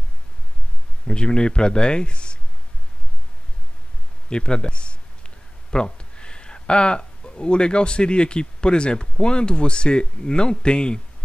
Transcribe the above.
Vou diminuir para 10 e para 10. Pronto. O legal seria que, por exemplo, quando você não tem